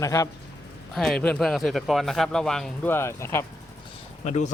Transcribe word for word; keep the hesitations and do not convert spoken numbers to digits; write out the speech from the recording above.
นะครับ ให้เพื่อนเพื่อนเกษตรกรนะครับ ระวังด้วยนะครับ มาดู